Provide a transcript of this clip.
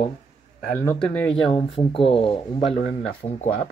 Al no tener ella un Funko, un valor en la Funko App,